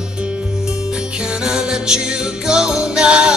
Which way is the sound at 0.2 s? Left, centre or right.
Centre.